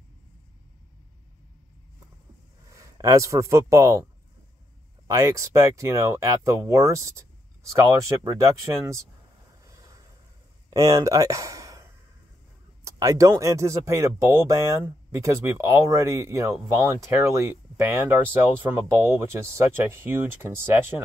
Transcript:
As for football, I expect, at the worst, scholarship reductions. And I don't anticipate a bowl ban because we've already, voluntarily banned ourselves from a bowl, which is such a huge concession.